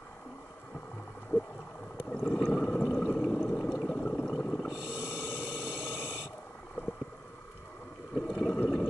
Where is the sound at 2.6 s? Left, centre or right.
Centre.